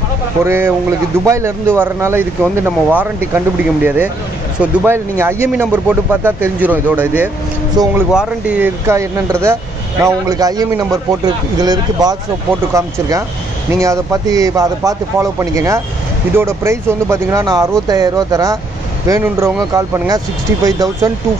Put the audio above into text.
ஒரு உங்களுக்கு துபாயிலேருந்து வர்றதுனால இதுக்கு வந்து நம்ம வாரண்டி கண்டுபிடிக்க முடியாது. ஸோ துபாயில் நீங்கள் ஐஎம்இ நம்பர் போட்டு பார்த்தா தெரிஞ்சிடும் இதோட இது. ஸோ உங்களுக்கு வாரண்டி இருக்கா என்னன்றதை நான் உங்களுக்கு ஐஎம்இ நம்பர் போட்டு இதில் இருக்குது பாக்ஸில் போட்டு காமிச்சிருக்கேன். நீங்கள் அதை பார்த்து ஃபாலோ பண்ணிக்கோங்க. இதோட ப்ரைஸ் வந்து பார்த்திங்கன்னா நான் 65,000 ரூபா தரேன். வேணுன்றவங்க கால் பண்ணுங்கள். 65,2.